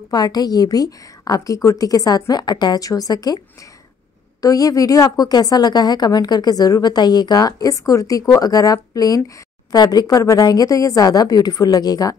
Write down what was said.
Part है ये भी आपकी कुर्ती के साथ में अटैच हो सके। तो ये वीडियो आपको कैसा लगा है कमेंट करके ज़रूर बताइएगा। इस कुर्ती को अगर आप प्लेन फैब्रिक पर बनाएंगे तो ये ज़्यादा ब्यूटीफुल लगेगा।